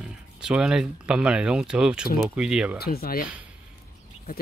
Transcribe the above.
所以按呢慢慢来拢最好剩无几粒啊。剩三粒。